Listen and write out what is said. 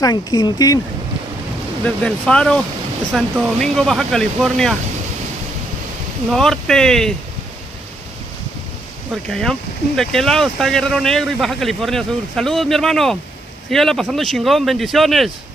San Quintín, desde el faro de Santo Domingo, Baja California Norte. Porque allá de qué lado está Guerrero Negro y Baja California Sur. Saludos, mi hermano. Síguela pasando chingón, bendiciones.